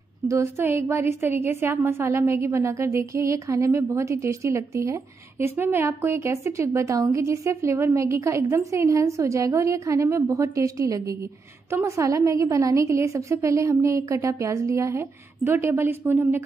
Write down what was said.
दोस्तों, एक बार इस तरीके से आप मसाला मैगी बनाकर देखिए, ये खाने में बहुत ही टेस्टी लगती है। इसमें मैं आपको एक ऐसी ट्रिक बताऊंगी जिससे फ्लेवर मैगी का एकदम से इन्हेंस हो जाएगा और ये खाने में बहुत टेस्टी लगेगी। तो मसाला मैगी बनाने के लिए सबसे पहले हमने एक कटा प्याज लिया है, 2 टेबल स्पून हमने।